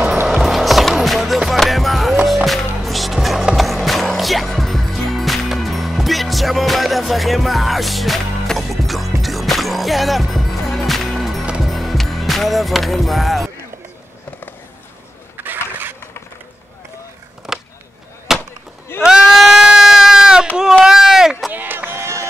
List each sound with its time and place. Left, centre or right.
0.3 s skateboard: centre
3.5 s music: centre
15.4 s skateboard: right
17.5 s skateboard: centre
18.3 s a sound: centre
20.8 s chop: centre
21.5 s run: right
22.0 s run: right